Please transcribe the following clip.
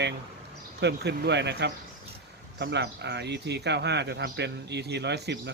งเพิ่มขึ้นด้วยนะครับ สำหรับET 95 จะทำเป็น ET 110นะ